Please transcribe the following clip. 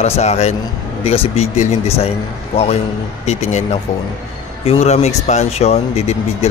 Para sa akin, hindi kasi big deal yung design kung ako yung titingin ng phone. Yung RAM expansion, di din big deal.